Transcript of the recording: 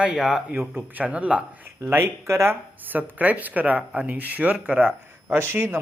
या यूट्यूब चॅनलला लाईक करा, सबस्क्राईब्स करा आणि शेअर करा अशी.